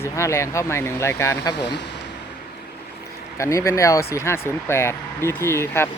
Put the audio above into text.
45 แรงเข้าใหม่หนึ่งรายการครับผม คันนี้เป็น L 4508 DT ครับ